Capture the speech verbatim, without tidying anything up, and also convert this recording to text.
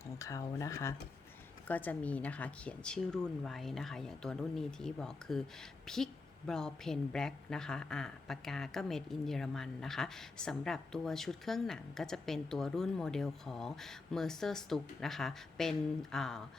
ของเขานะคะ ก็จะมีนะคะเขียนชื่อรุ่นไว้นะคะ อย่างตัวรุ่นนี้ที่บอกคือ Pic Ball Pen Black นะคะอ่าปากกาก็ made in เยอรมันนะคะสำหรับตัวชุดเครื่องหนังก็จะเป็นตัวรุ่นโมเดลของ Mercer Stuck นะคะ เป็นอ่า